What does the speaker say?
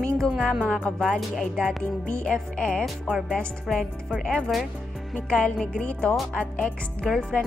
Domingo nga mga kabali ay dating BFF or best friend forever ni Kyle Negrito at ex-girlfriend.